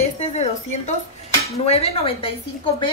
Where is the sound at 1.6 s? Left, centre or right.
Left.